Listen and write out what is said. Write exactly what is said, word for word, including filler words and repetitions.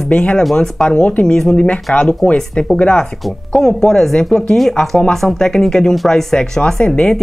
Bem relevantes para um otimismo de mercado com esse tempo gráfico. Como por exemplo aqui, a formação técnica de um price action ascendente.